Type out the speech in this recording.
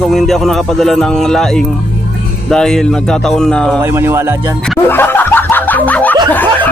Kung hindi ako nakapadala ng laing dahil nagkataon na Huwag kayo maniwala dyan.